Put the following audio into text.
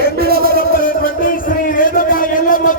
8వ నంబర్ శ్రీ రేణుకా ఎల్లమ్మ.